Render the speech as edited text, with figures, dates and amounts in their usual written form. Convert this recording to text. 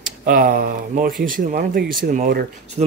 Motor, can you see them? I don't think you see the motor. So the